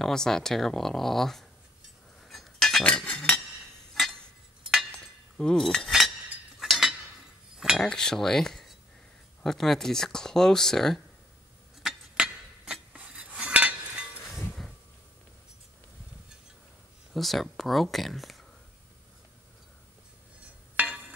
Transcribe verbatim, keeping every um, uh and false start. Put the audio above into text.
That one's not terrible at all. But, ooh. Actually, looking at these closer, those are broken.